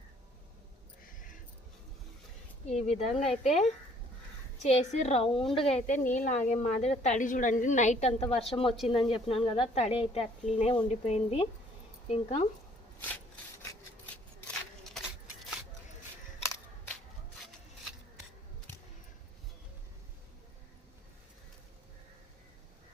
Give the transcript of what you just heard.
ఈ విధంగా అయితే చేసి రౌండ్గా అయితే నీళ్ళు ఆగే మాదిరి తడి చూడండి. నైట్ అంతా వర్షం వచ్చిందని చెప్పినాను కదా, తడి అయితే అట్లనే ఉండిపోయింది. ఇంకా.